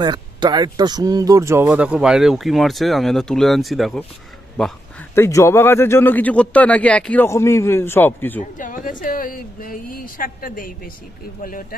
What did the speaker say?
একটা সুন্দর জবা দেখো বাইরে উকি মারছে, আমি এটা তুলে আনছি দেখো। বাহ, তাই জবা গাছের জন্য কিছু করতে হয় নাকি একই রকমই সব কিছু? জবা গাছে ওই সারটা দেই বেশি, কি বলে ওটা?